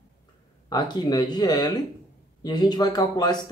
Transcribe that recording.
Aqui mede L, e a gente vai calcular esse